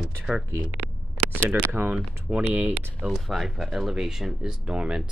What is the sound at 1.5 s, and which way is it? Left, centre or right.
Speech, right.